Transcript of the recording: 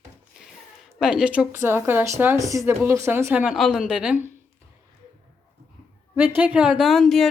Bence çok güzel arkadaşlar. Siz de bulursanız hemen alın derim. Ve tekrardan diğer